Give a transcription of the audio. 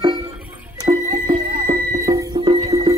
(no speech)